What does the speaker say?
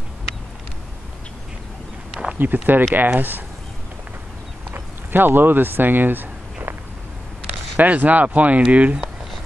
You pathetic ass. Look how low this thing is. That is not a plane, dude.